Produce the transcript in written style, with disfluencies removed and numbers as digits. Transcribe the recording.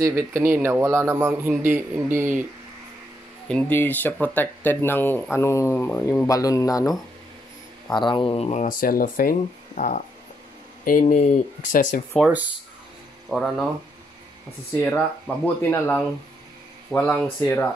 Civet kanina, wala namang hindi siya protected ng anong yung balon na ano, parang mga cellophane, any excessive force or ano, masisira. Mabuti na lang walang sira.